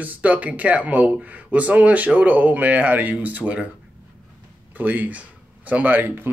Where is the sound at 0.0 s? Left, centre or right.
Right.